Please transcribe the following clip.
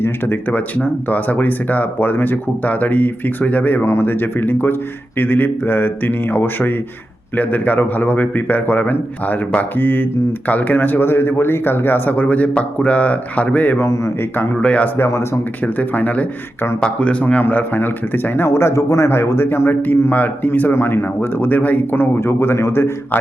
জিনিসটা দেখতে পাচ্ছি না। তো আশা করি সেটা পরের ম্যাচে খুব তাড়াতাড়ি ফিক্স হয়ে যাবে এবং আমাদের যে ফিল্ডিং কোচ টি দিলীপ, তিনি অবশ্যই প্লেয়ারদেরকে আরও ভালোভাবে প্রিপেয়ার করাবেন। আর বাকি কালকের ম্যাচের কথা যদি বলি, কালকে আশা করবো যে পাক্কুরা হারবে এবং এই কাংলুরাই আসবে আমাদের সঙ্গে খেলতে ফাইনালে, কারণ পাক্কুদের সঙ্গে আমরা আর ফাইনাল খেলতে চাই না। ওরা যোগ্য নয় ভাই, ওদেরকে আমরা টিম হিসাবে মানি না। ওদের ভাই কোনো যোগ্যতা নেই, ওদের।